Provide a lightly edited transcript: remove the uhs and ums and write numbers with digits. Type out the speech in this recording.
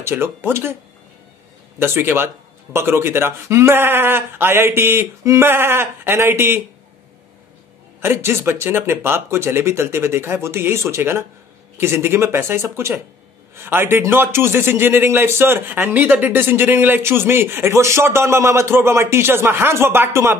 बच्चे लोग पहुंच गए 10वीं के बाद बकरों की तरह, मैं आईआईटी, मैं एनआईटी। अरे जिस बच्चे ने अपने बाप को जलेबी तलते हुए देखा है वो तो यही सोचेगा ना कि जिंदगी में पैसा ही सब कुछ है। I did not choose this engineering life, sir, and neither did this engineering life choose me. It was shot down by my throat by my teachers. My hands were back to my